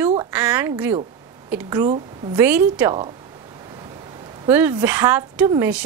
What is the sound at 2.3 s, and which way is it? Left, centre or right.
Speech, centre.